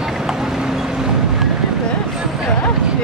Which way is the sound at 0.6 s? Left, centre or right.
Centre.